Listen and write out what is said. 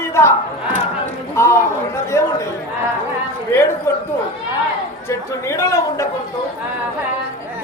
మీద ఆ వరుణదేవుని వేడుకుంటూ చెట్టు నీడలో ఉండకుంటూ.